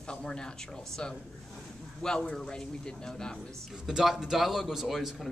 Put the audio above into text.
Felt more natural. So while we were writing, we did know that was... The dialogue was always kind of